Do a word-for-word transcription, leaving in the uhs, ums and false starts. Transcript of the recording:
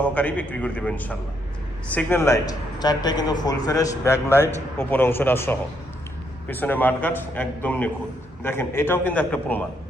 সহকারেই বিক্রি করে দেবেন ইনশাল্লাহ। সিগন্যাল লাইট চারটায় কিন্তু full fresh, back light, উপর অংশটা সহ, পিছনে মাডগার্ড একদম নিখুঁত। দেখেন, এটাও কিন্তু একটা প্রমাণ।